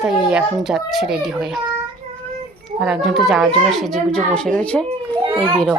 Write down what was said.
তাই এই এখন যাচ্ছে রেডি হয়ে। আর একজন তো যাওয়ার জন্য সেজে গুজে বসে রয়েছে, ওই বেরোবো।